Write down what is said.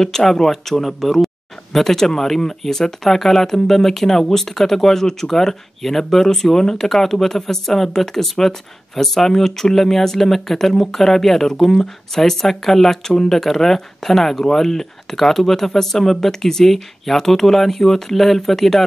አብረዋቸው ነበሩ። በተጨማሪም የጸጥታ አካላትም በመኪናው ውስጥ ከተጓዦቹ ጋር የነበሩ ሲሆን ጥቃቱ በተፈጸመበት ቅጽበት ፈጻሚዎቹን ለመያዝ ለመከተል ሙከራ ቢያደርጉም ሳይሳካላቸው እንደቀረ ተናግሯል። ጥቃቱ በተፈጸመበት ጊዜ የአቶ ቶላን ሕይወት ለህልፈት።